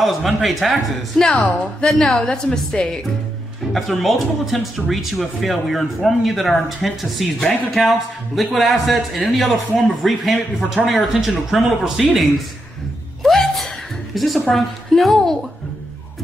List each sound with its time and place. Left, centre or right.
0.0 s speech: centre
1.2 s a woman's voice: centre
1.9 s a woman's voice: centre
3.7 s speech: centre
13.2 s a sound: centre
14.1 s speech: centre